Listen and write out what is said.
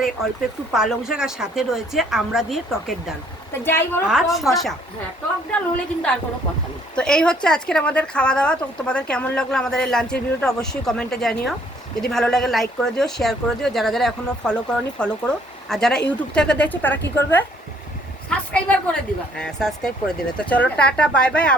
অল্প একটু পালং শাক, আর সাথে রয়েছে আমরা দিয়ে টকের ডাল। তা যাই বলো, আর শসা। হ্যাঁ, টক ডাল হলে কিন্তু আর কোনো কথা নেই। তো এই হচ্ছে আজকের আমাদের খাওয়া দাওয়া। তো তোমাদের কেমন লাগলো আমাদের এই লাঞ্চের ভিডিওটা অবশ্যই কমেন্টে জানিও। যদি ভালো লাগে লাইক করে দিও, শেয়ার করে দিও। যারা যারা এখনো ফলো করোনি ফলো করো। আর যারা ইউটিউব থেকে দেখছো তারা কি করবে? সাবস্ক্রাইবার করে দিবা। হ্যাঁ, সাবস্ক্রাইব করে দেবে। তো চলো, tata, bye bye.